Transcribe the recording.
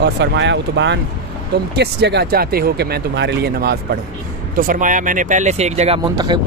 और फरमाया, उतबान तुम किस जगह चाहते हो कि मैं तुम्हारे लिए नमाज़ पढ़ूँ? तो फरमाया, मैंने पहले से एक जगह मुंतखब।